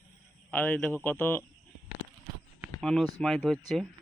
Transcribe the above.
আর এই দেখো কত মানুষ মাছ ধরছে।